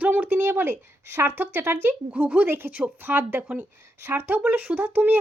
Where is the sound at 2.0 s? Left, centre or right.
Right.